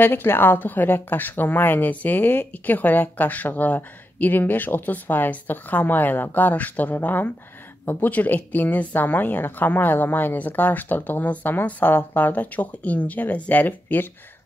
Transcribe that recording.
Beləliklə 6 xörək qaşığı mayonezi, 2 xörək qaşığı 25-30%lıq xama ilə qarışdırıram. Bu cür etdiyiniz zaman, yəni xama ilə mayonezi qarışdırdığınız zaman salatlarda çox incə və zərif bir